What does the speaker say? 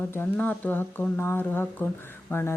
ஜன்னாத்து ஹக்குன் நாரு ஹக்குன்.